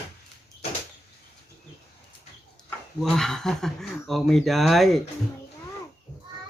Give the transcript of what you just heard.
ว้า ออกไม่ได้ ไม่ได้